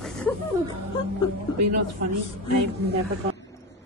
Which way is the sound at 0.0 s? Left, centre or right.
Centre.